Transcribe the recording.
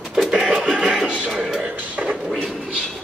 Cyrax wins.